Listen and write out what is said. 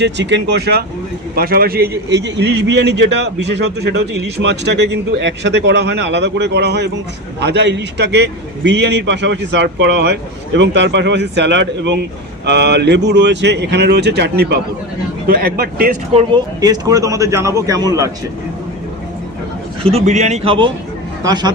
Chicken কষা, পাশাপাশি এই যে ইলিশ বিরিয়ানি যেটা বিশেষত্ব সেটা হচ্ছে ইলিশ মাছটাকে কিন্তু একসাথে করা হয় না, আলাদা করে করা হয় এবং ভাজা ইলিশটাকে বিরিয়ানির পাশাপাশি সার্ভ করা হয় এবং তার পাশাপাশি স্যালাড এবং লেবু রয়েছে, এখানে রয়েছে চাটনি পাঁপড়। তো একবার টেস্ট করব, টেস্ট করে তোমাদের জানাবো কেমন লাগছে। শুধু বিরিয়ানি খাবো, তার সাথে।